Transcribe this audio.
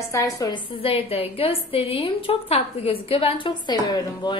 Arkadaşlar şöyle sizlere de göstereyim. Çok tatlı gözüküyor. Ben çok seviyorum bu arada.